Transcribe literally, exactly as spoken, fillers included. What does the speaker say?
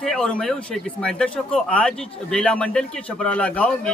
और मैं हूं शेख इस्माइल। दर्शकों, आज बेला मंडल के छपराला गांव में।